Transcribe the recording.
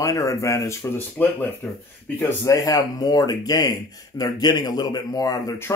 Minor advantage for the split lifter because they have more to gain and they're getting a little bit more out of their training.